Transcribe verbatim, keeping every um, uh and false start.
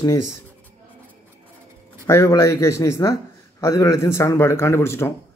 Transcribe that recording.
Is hyperbola equation இஸ்னால் அதிபரவளையத்தின் சமன்பாடு கண்டுபிடிச்சிட்டோம்.